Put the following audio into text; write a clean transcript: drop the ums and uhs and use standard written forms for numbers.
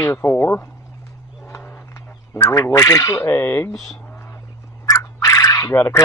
Here for is we're looking for eggs. We got a